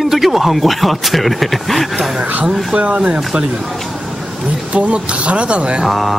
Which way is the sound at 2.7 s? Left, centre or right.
Right.